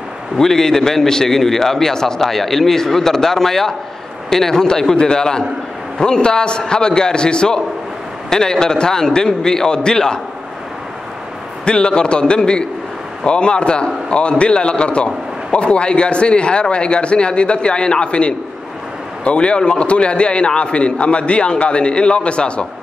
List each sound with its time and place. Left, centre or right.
0.4 s a man's voice: centre
11.6 s a man's voice: left